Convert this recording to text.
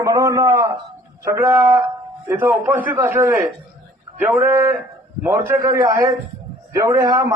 म्हणून सगळ्या इथं उपस्थित असलेले जेवढे मोर्चेकरी आहेत, जेवढे ह्या.